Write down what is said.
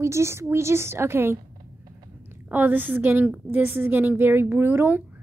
We just, okay. Oh, this is getting very brutal.